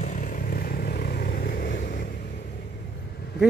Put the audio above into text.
Okay.